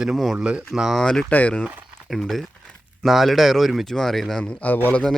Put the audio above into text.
ഇതിന് മുകളിൽ 4 ടയർ ഉണ്ട്. 4 ടയർ ഒരുമിച്ച് മാറിയതാണ്. അതുപോലെ തന്നെ.